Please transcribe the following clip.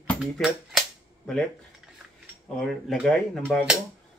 Ipit, balik, or lagay ng bago.